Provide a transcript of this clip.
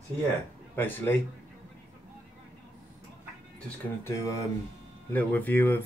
So yeah, basically, just going to do a little review of